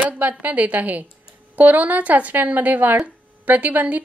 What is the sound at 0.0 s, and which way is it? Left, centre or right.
Speech, right.